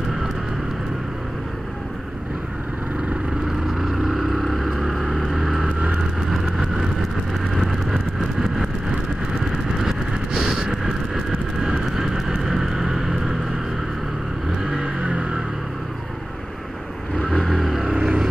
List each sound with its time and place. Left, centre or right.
3.7 s vehicle: centre
9.8 s vehicle: centre
14.6 s vehicle: centre
15.0 s a sound: right
17.2 s vehicle: centre
17.5 s vehicle: centre
17.8 s vehicle: centre